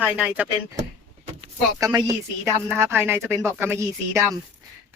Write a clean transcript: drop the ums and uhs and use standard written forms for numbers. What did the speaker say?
ายในจะเป็น เบาะกำมะหยี่สีดำนะคะ ภายในจะเป็นเบาะกำมะหยี่สีดำ